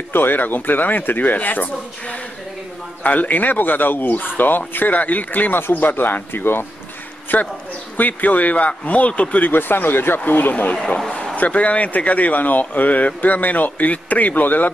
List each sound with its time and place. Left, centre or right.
0.1 s speech: left
3.0 s speech: left
5.6 s speech: left
6.3 s speech: left
7.3 s speech: left
9.5 s speech: left